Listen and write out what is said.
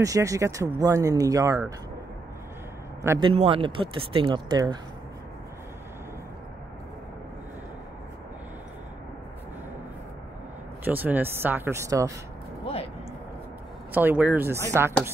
She actually got to run in the yard. And I've been wanting to put this thing up there. Joseph and his soccer stuff. What? That's all he wears is soccer.